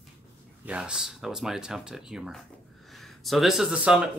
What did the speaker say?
Yes, that was my attempt at humor. So this is the Summit